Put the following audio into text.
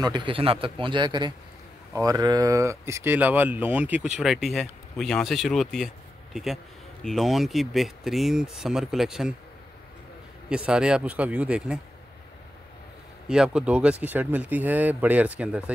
Notification आप तक पहुंच जाया करें। और इसके अलावा लॉन की कुछ वैरायटी है, वो यहाँ से शुरू होती है, ठीक है। लॉन की बेहतरीन समर कलेक्शन, ये सारे आप उसका व्यू देख लें। ये आपको 2 गज़ की शर्ट मिलती है बड़े अर्ज़ के अंदर।